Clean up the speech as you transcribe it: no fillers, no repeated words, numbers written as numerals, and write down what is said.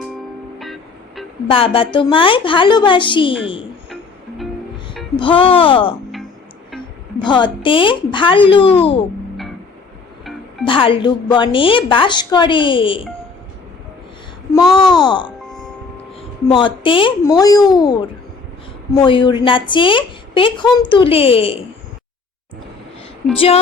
বাবা তোমায় ভালোবাসি। ভ, ভতে ভাল্লুক, ভাল্লুক বনে বাস করে। ম, মতে ময়ূর, ময়ূর নাচে পেখম তুলে। জ।